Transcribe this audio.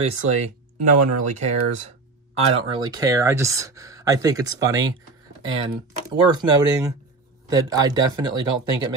Obviously, no one really cares. I don't really care. I think it's funny and worth noting that I definitely don't think it